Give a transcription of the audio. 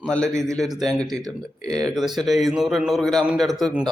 നല്ല രീതിയിലൊരു തേൻ കിട്ടിയിട്ടുണ്ട്. ഏകദേശം ഒരു 700-800 ഗ്രാമിന്റെ അടുത്ത് ഉണ്ടാവും.